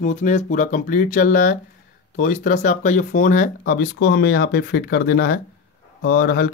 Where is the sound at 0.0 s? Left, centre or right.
Left.